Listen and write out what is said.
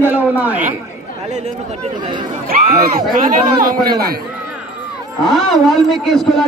ఉన్నాయి. వాల్మీకి స్కూల్.